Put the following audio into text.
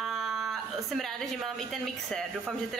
A jsem ráda, že mám i ten mixér. Doufám, že teda